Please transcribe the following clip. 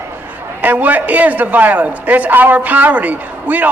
And what is the violence? It's our poverty. We don't.